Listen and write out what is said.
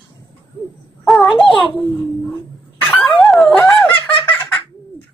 Oh, ano yan?